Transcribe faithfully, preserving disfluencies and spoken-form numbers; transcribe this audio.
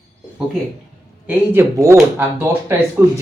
ওকে, এই যে বোর্ড আর দশটা স্কুল।